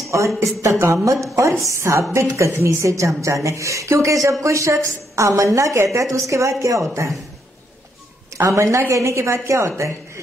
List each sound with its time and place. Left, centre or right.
0.6 s a woman's voice: right
8.4 s a woman's voice: right